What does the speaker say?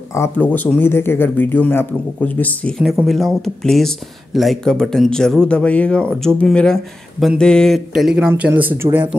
आप लोगों से उम्मीद है कि अगर वीडियो में आप लोगों को कुछ भी सीखने को मिला हो तो प्लीज़ लाइक का बटन ज़रूर दबाइएगा, और जो भी मेरा बंदे टेलीग्राम चैनल से जुड़े हैं तो।